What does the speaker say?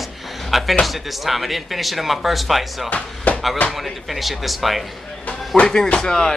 I finished it this time. I didn't finish it in my first fight, so I really wanted to finish it this fight. What do you think this